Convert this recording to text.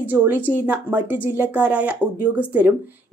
ജോലി ചെയ്യുന്ന മറ്റ് ജില്ലക്കാരായ ഉദ്യോഗസ്ഥരും.